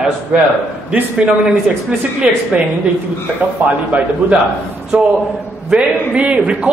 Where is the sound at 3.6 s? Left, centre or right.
Right.